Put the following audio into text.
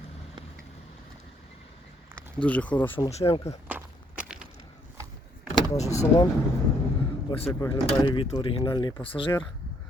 Дуже хороша машинка. Покажу салон. Ось як виглядає від оригінальний пасажир.